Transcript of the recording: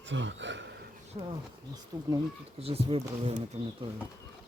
Так, ще наступна, ну тут, кажись, вибрали, я не пам'ятаю.